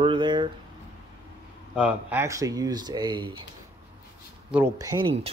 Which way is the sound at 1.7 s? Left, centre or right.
Centre.